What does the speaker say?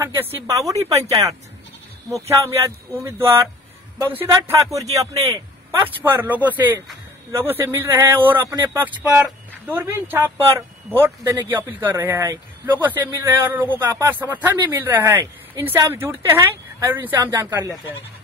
के शिव बाबूडी पंचायत मुखिया उम्मीदवार बंशीधर ठाकुर जी अपने पक्ष पर लोगों से मिल रहे हैं और अपने पक्ष पर दूरबीन छाप पर वोट देने की अपील कर रहे हैं। लोगों से मिल रहे हैं और लोगों का अपार समर्थन भी मिल रहा है। इनसे हम जुड़ते हैं और इनसे हम जानकारी लेते हैं।